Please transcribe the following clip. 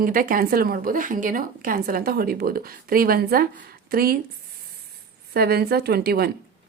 ಹಿಂಗಿದೆ ಕ್ಯಾನ್ಸಲ್ ಮಾಡ್ಬೋದು, ಹಾಗೇನೋ ಕ್ಯಾನ್ಸಲ್ ಅಂತ ಹೊಡಿಬೋದು. 3 ones 3 sevens 21.